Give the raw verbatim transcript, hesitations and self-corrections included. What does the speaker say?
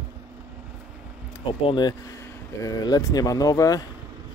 Opony letnie ma nowe.